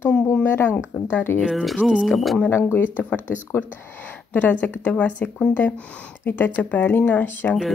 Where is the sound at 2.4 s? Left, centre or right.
Left.